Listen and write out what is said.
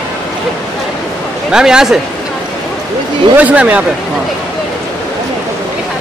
Ma'am यहाँ से, Urvashi ma'am यहाँ पे। हाँ।